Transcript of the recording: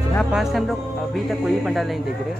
इतना पास से हम लोग अभी तक कोई पंडाल नहीं देख रहे।